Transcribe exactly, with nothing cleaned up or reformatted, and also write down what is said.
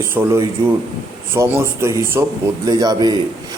ষোলোই জুন সমস্ত হিসেব বদলে যাবে।